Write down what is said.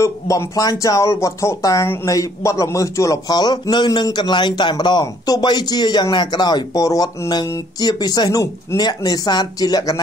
បំផ្លាញចោលវត្ថុតាងនៃបទល្មើសជលផលនៅនឹងកន្លែងតែម្ដង។ ទោះបីជាយ៉ាងណាក៏ដោយ ពលរដ្ឋនិងជាពិសេសនោះអ្នកនេសាទជាលក្ខណៈ